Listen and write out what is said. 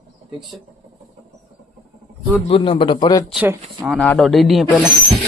ઠીક છે, દૂધ બૂધ ને બધું પડે જ છે. અને આડો દઈ દઈએ પહેલા.